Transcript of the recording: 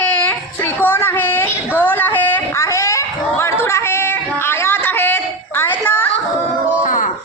त्रिकोण आहे, गोल आहे, वर्तुळ आहे, आयात आहेत, आहेत ना? हा.